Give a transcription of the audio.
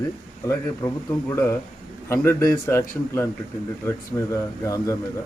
అలాగే ప్రభుత్వం కూడా 100 days action plan పెట్టింది డ్రగ్స్ మీద, గాంజా మీద.